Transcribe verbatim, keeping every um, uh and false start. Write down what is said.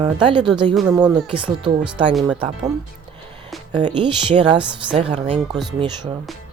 Далі додаю лимонну кислоту останнім етапом і ще раз все гарненько змішую.